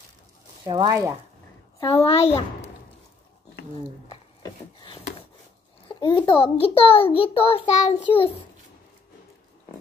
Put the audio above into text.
Sawaya. Sawaya. Gitu, gitu, gitu, Sansus.